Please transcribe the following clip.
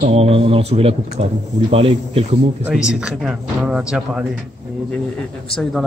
En allant soulever la coupe, pardon. Vous lui parlez quelques mots? Oui, c'est très bien. On en a déjà parlé. Et vous savez, dans la